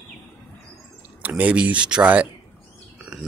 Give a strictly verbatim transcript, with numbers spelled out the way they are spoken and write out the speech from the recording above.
Maybe you should try it.